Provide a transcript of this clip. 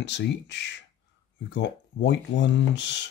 Each. We've got white ones.